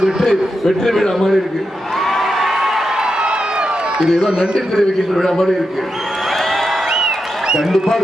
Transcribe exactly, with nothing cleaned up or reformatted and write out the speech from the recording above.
வெற்றி வெற்றி விழா மாதிரி இருக்கு. இது ஏதோ நன்றி தெரிவிக்கின்ற விழா மாதிரி இருக்கு. கண்டிப்பா.